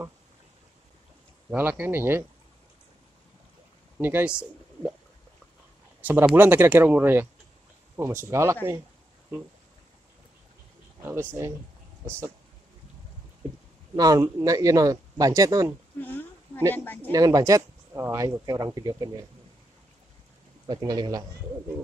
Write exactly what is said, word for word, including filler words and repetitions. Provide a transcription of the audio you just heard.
Galak ini ya. Ini guys, seberapa bulan tak kira-kira umurnya ya? Oh, masih galak nih. Hmm. Halus eh, resep. Nah, nah, iya nah, bancet non. Heeh, bancet. Jangan bancet. Oh, ayo kayak orang videokan ya. Kita tinggal lah. Aduh.